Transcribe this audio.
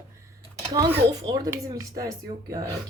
Kanka of, orada bizim hiç ders yok ya.